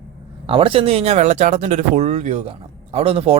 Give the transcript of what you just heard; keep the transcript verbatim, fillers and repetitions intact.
അവിടെ ചെന്ന് കഴിഞ്ഞാൽ വെള്ളച്ചാട്ടത്തിന്റെ ഒരു ഫുൾ വ്യൂ കാണാം. അവിടെ ഒന്ന് ഫോട്ടോ.